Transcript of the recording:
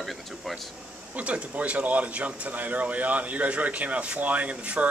Getting the 2 points. Looked like the boys had a lot of jump tonight early on. You guys really came out flying in the first.